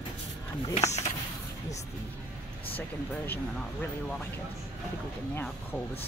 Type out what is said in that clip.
And this is the second version, and I really like it. I think we can now call this